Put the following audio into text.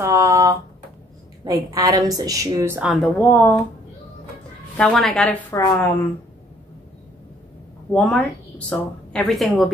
Saw like Adam's shoes on the wall. That one I got it from Walmart, so everything will be.